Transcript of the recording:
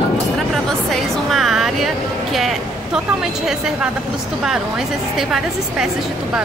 Vou mostrar pra vocês uma área que é totalmente reservada para os tubarões. Existem várias espécies de tubarões.